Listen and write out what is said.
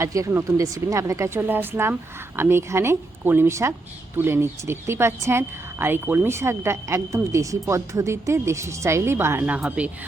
আজকে একটা নতুন রেসিপি নিয়ে আপনাদের কাছে চলে আসলাম। আমি এখানে কলমি শাক তুলে নিচ্ছি, দেখতেই পাচ্ছেন। আর এই কলমি শাকটা একদম দেশি পদ্ধতিতে, দেশি স্টাইলেই বানানো হবে।